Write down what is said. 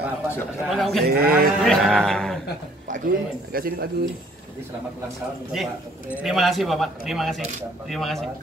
Oke. Nah. Pak Gun, ke sini Pak Gun. Jadi selamat ulang tahun untuk Pak Kepri. Terima kasih Bapak, terima kasih. Terima kasih.